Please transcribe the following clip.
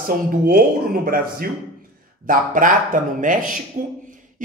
Do ouro no Brasil, da prata no México.